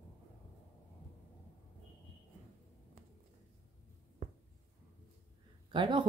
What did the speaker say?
Galiba.